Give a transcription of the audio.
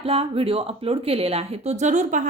आपला video upload केलेला आहे, तो जरूर पहा.